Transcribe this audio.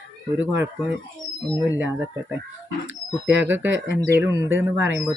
ഒരു കുഴപ്പം ഒന്നും ഇല്ലാതെക്കട്ടെ. കുട്ടികൾക്കൊക്കെ എന്തെങ്കിലും ഉണ്ട് എന്ന് പറയുമ്പോൾ.